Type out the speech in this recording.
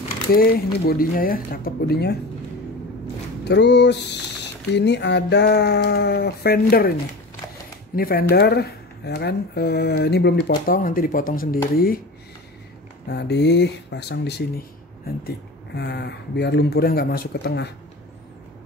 Oke, ini bodinya ya, cakep bodinya. Terus ini ada fender ini. Ini fender ya kan. Ini belum dipotong, nanti dipotong sendiri. Nah, dipasang di sini nanti. Nah, biar lumpurnya nggak masuk ke tengah.